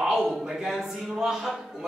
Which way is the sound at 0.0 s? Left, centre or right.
Centre.